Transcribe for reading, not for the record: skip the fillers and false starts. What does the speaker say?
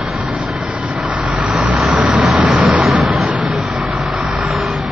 (no speech)